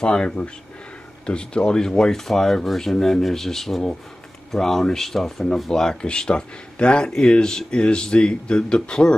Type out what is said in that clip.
Fibers. There's all these white fibers, and then there's this little brownish stuff and the blackish stuff. That is the pleura.